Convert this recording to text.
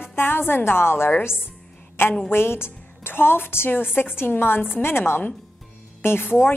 $1,000 and wait 12 to 16 months minimum before